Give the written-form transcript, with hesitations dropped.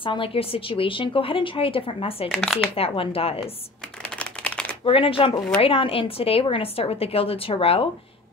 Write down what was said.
Sound like your situation? Go ahead and try a different message and see if that one does. We're going to jump right on in today. We're going to start with the Gilded Tarot.